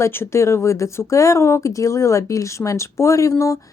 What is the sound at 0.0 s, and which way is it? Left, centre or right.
A woman's voice, left.